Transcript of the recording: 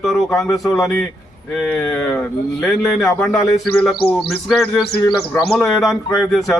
కాంగ్రెస్ వాళ్ళని లేని లేని అబండాలేసి వీళ్లకు మిస్గైడ్ చేసి వీళ్ళకు భ్రమలో వేయడానికి ట్రై చేశారు.